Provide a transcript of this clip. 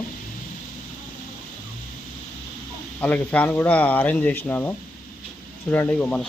అలాగే ఫ్యాన్ కూడా అరేంజ్ చేసినాను. చూడండి, ఇగో మన.